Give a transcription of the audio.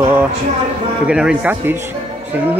So, you're gonna rent cottage. So in